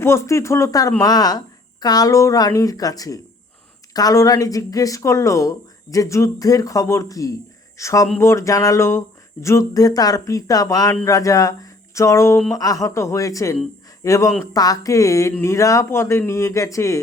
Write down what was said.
উপস্থিত হলো তার মা কালো রানীর কাছে। কালো রানী জিজ্ঞেস করলো যে যুদ্ধের খবর কি? সম্বর জানালো যুদ্ধে তার পিতা বাণ রাজা চরম আহত হয়েছেন এবং তাকে নিরাপদে নিয়ে গেছে।